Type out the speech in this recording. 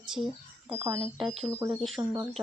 দেখো অনেকটা চুলগুলো কি সুন্দর।